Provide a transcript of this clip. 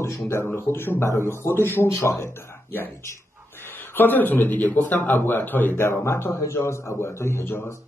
خودشون درون خودشون برای خودشون شاهد دارن. یعنی چی؟ خاطرتونه دیگه گفتم ابوعطای درآمد تا حجاز، ابوعطای حجاز.